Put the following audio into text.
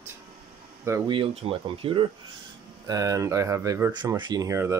The wheel to my computer, and I have a virtual machine here that